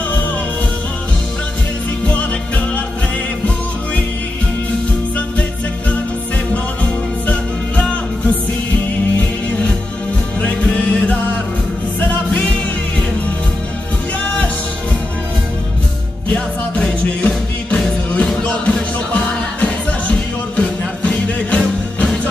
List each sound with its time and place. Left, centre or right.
2.0 s music: left
6.5 s music: left
10.4 s music: left
12.3 s music: left
16.3 s music: left
18.4 s music: left